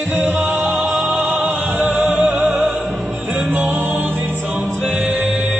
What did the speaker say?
Le monde est entré.